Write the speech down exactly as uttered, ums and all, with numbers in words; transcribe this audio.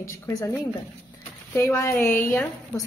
Que coisa linda. Tenho areia, você